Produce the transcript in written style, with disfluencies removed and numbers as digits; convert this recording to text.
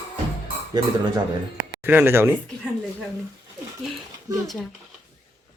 या मित्रांनो, चहा प्यायला. इकडे आणलं चावणी. आणलं चहा. घ्या चहा.